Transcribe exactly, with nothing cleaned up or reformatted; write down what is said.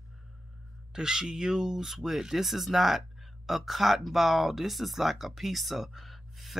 that she used with, this is not a cotton ball. This is like a piece of